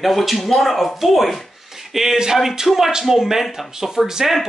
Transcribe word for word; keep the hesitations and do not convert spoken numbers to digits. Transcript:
Now what you want to avoid is having too much momentum. So for example,